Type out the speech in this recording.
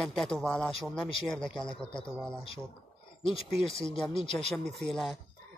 Tetoválásom, nem is érdekelnek a tetoválások. Nincs piercingem, nincsen semmiféle.